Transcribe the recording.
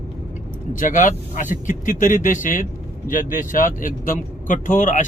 जगात असे कितीतरी देश आहेत ज्या देशात एकदम कठोर.